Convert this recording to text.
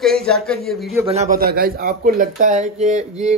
कहीं जाकर ये वीडियो बना पाता है। गाइस आपको लगता है कि ये